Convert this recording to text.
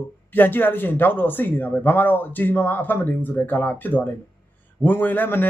ပြန်ကြည့်လိုက်လို့ရှိရင်တောက်တော့စိနေတာပဲဘာမှတော့ကြီးကြီးမားမားအဖတ်မတင်ဘူးဆိုတဲ့ကာလဖြစ်သွားလိမ့်မယ်။ဝင်ငွေလည်းမနည်း။